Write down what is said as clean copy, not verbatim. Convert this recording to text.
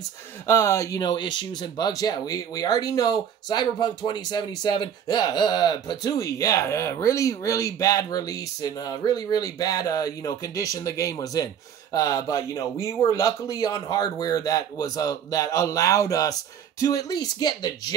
You know, issues and bugs. Yeah, we already know Cyberpunk 2077, Patui, yeah, really, really bad release and really, really bad, you know, condition the game was in. But, you know, we were luckily on hardware that was that allowed us to at least get the